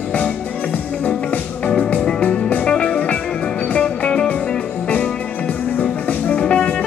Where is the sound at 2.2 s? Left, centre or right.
Left.